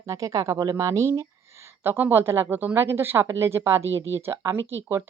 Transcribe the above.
আপনাকে কাকা বলে মানিই না। তখন বলতে লাগলো, তোমরা কিন্তু সাপের লেজে পা দিয়ে দিয়েছো, আমি কি করতে।